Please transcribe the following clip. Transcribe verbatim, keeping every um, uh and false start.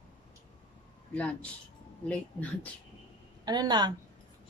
Lunch. Late lunch. Ano na?